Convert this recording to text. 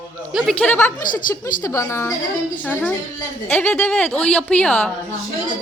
Yo, bir kere bakmıştı, çıkmıştı bana. Eskiden ebem şöyle çevirirlerdi. Evet, o yapıyor. Şöyle.